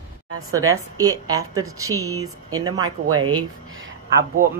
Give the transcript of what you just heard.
So that's it after the cheese in the microwave. I bought